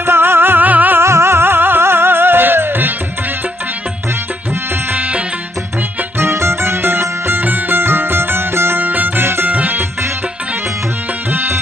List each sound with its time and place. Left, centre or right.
0.0 s music: right
1.0 s music: right
4.9 s music: right
6.1 s music: right
8.8 s music: right
9.5 s music: right